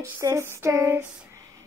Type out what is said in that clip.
Sisters.